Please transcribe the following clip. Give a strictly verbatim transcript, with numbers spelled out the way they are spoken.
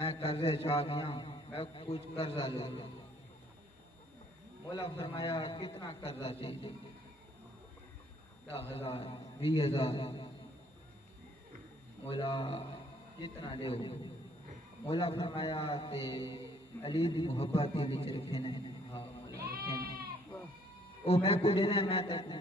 मैं कर्जे च आ गया, मैं कुछ कर्जा लो। मौला फरमाया कितना कर्जा चाहिए? दस हजार, बीस हजार। मौला जितना दो। मौला फरमाया ते अली दी मोहब्बत विच रखे ने। हाँ मौला रखे ने। ओ मैं को देना, मैं ते।